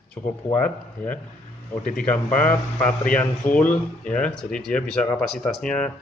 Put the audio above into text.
Cukup kuat ya. OD34 Patrian full ya. Jadi dia bisa kapasitasnya